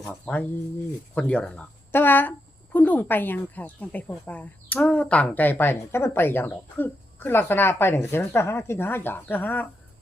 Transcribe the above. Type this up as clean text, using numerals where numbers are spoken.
ไปคนเดียวนั่นล่ะ แต่ว่าคุณลุงไปหยังค่ะยังไปโคปลา เออตั้งใจไปเนี่ยจะมันไปอย่างดอก คือลักษณะไปเนี่ยก็สิมันไปหากินหาอยากไปหา